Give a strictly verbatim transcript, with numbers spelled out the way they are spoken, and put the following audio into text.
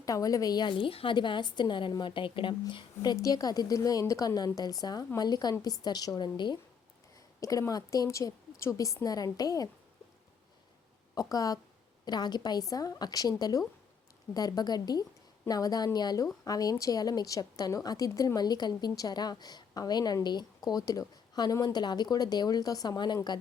Towel వేయాలి, అది వేస్తున్నారనమాట. ఇక్కడ ప్రత్యేక అతిథులు ఎందుకన్నాను తెలుసా, మళ్ళీ కనిపిస్తారు చూడండి. ఇక్కడ మా అత్త ఏం చే చూపిస్తున్నారంటే ఒక రాగి పైసా, అక్షింతలు, దర్భగడ్డి, నవధాన్యాలు. అవి ఏం చేయాలో మీకు చెప్తాను. అతిథులు మళ్ళీ కనిపించారా? అవేనండి కోతులు, హనుమంతులు. అవి కూడా దేవుళ్ళతో సమానం కదా.